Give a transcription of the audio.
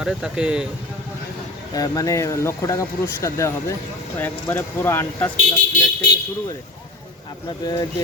তাকে মানে লক্ষ টাকা পুরস্কার দেওয়া হবে। তো একবারে পুরো untouch plus plate থেকে শুরু করে আপনাদের যে।